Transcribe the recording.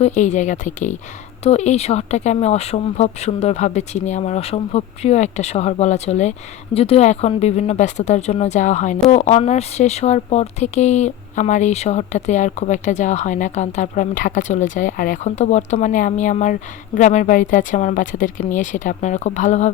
এই জায়গা থেকেই। তো এই শহরটাকে আমি অসম্ভব সুন্দরভাবে চিনি, আমার অসম্ভব প্রিয় একটা শহর বলা চলে। যদিও এখন বিভিন্ন ব্যস্ততার জন্য যাওয়া হয় না। তো অনার্স শেষ হওয়ার পর থেকেই আমার এই শহরটাতে আর খুব একটা যাওয়া হয় না, কারণ তারপর আমি ঢাকা চলে যাই। আর এখন তো বর্তমানে আমি আমার গ্রামের বাড়িতে আছি আমার বাচ্চাদেরকে নিয়ে, সেটা আপনারা খুব ভালোভাবে।